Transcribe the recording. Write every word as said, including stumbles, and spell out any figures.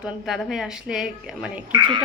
তোমাদের দাদাভাই আসলে মানে কিছুটা।